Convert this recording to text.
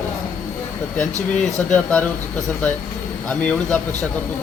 तर त्यांची बी सध्या तारेवरची कसरत आहे. आम्ही एवढीच अपेक्षा करतो की.